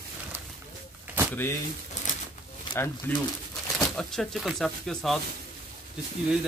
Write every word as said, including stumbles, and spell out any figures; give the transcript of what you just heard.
Grey and blue, अच्छे अच्छे concept के साथ, जिसकी रेंज।